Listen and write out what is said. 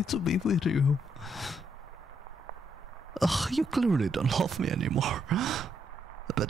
To be with you. Ugh, you clearly don't love me anymore. But